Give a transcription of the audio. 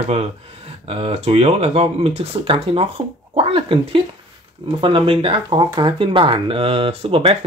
Chủ yếu là do mình thực sự cảm thấy nó không quá là cần thiết. Một phần là mình đã có cái phiên bản Super Best.